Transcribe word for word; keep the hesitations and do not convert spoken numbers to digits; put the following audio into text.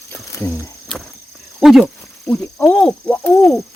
저것도 있네. 어디요? 어디? 오, 와, 오.